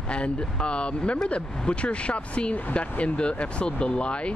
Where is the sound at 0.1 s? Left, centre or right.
Left.